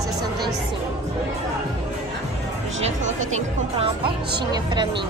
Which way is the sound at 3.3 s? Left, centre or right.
Centre.